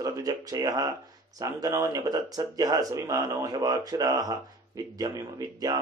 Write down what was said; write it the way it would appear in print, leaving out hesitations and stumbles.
ದ್ವಿಜಕ್ಷಯಃ ಸಾಂಗನೋ ನ್ಯಪತತ್ಸದ್ಯಃ ಸವಿಮಾನೋ ಹ್ಯವಾಕ್ಷಿರಾಃ. ವಿದ್ಯಾಂ.